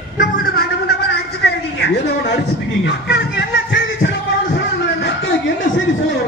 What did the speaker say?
அடிச்சுட்டே இருக்கீங்க. ஏதோ ஒண்ணு அடிச்சிட்டு இருக்கீங்க. மக்களுக்கு என்ன செய்தி சொல்ல போறோம்னு சொல்லணும். மக்களுக்கு என்ன செய்தி சொல்ல?